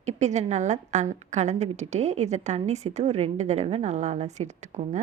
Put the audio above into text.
இப்போ இதை நல்லா கலந்து விட்டுட்டு இதை தண்ணி சேர்த்து ஒரு 2 தடவை நல்லா அலசி எடுத்துக்கோங்க.